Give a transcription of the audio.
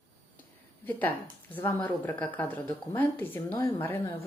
Вітаю! З вами рубрика «Кадродокумент» і зі мною Мариною.